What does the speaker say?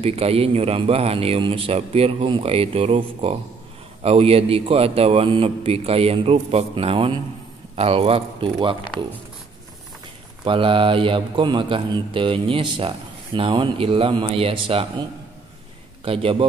Nepi ka yen nyurambahan ieu musafir hum ka itu rufqah au yadiko atawa nepi ka yen rupak naon al waktu waktu. Fala yabqa maka henteu nyesa naon illa ma yasa'u kajaba.